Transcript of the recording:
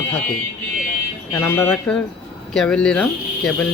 থাকে। এখন আমরা আর একটা ক্যাবেল নিলাম, ক্যাবেল।